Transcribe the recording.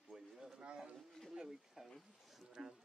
វិញហើយខឹង។